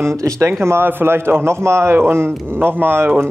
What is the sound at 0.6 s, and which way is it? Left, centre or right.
Speech, right.